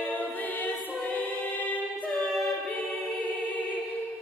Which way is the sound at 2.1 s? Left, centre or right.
Centre.